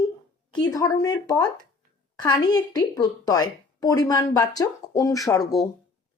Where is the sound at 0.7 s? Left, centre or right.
Centre.